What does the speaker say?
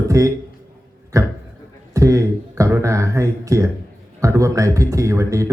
ธิ กับ ที่กรุณาให้เกียรติมาร่วมในพิธีวันนี้